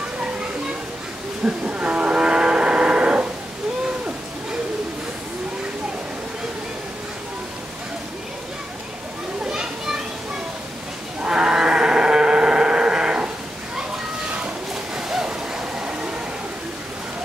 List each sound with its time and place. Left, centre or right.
1.4 s music: right
9.5 s children playing: centre
11.2 s sheep: centre
14.7 s a sound: centre